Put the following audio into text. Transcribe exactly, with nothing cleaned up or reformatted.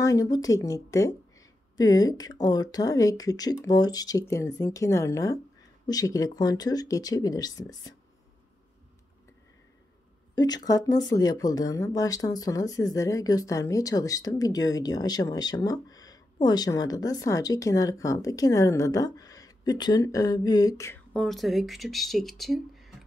Aynı bu teknikte büyük, orta ve küçük boy çiçeklerinizin kenarına bu şekilde kontür geçebilirsiniz. üç kat nasıl yapıldığını baştan sona sizlere göstermeye çalıştım. Video video, aşama aşama. Bu aşamada da sadece kenarı kaldı. Kenarında da bütün büyük, orta ve küçük çiçek için